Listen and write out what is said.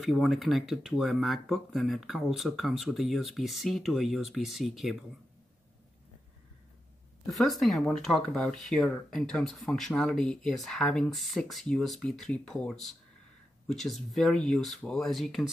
If you want to connect it to a MacBook, then it also comes with a USB-C to a USB-C cable. The first thing I want to talk about here in terms of functionality is having 6 USB 3 ports, which is very useful. As you can